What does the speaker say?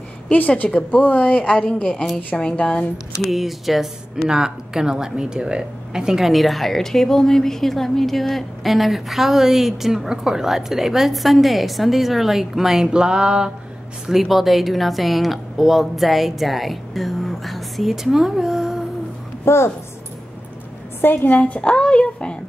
You're such a good boy. I didn't get any trimming done. He's just not gonna let me do it. I think I need a higher table. Maybe he'd let me do it. And I probably didn't record a lot today, but it's Sunday. Sundays are like my blah, sleep all day, do nothing, all day, day. So I'll see you tomorrow. Bubs, say goodnight to all your friends.